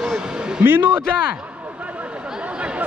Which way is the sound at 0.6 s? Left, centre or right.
Right.